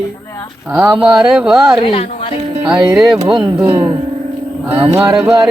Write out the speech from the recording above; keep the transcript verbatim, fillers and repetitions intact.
আমার বাড়ি আইরে বন্ধু আমার বাড়ি।